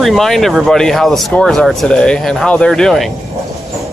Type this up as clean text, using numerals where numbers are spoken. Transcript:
Remind everybody how the scores are today and how they're doing.